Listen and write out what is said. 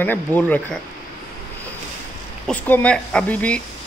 मैंने बोल रखा है, उसको मैं अभी भी।